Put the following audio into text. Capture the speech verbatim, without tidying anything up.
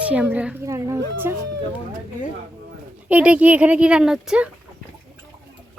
আমরা কি রান্না হচ্ছে? এটা কি, এখানে কি রান্না হচ্ছে?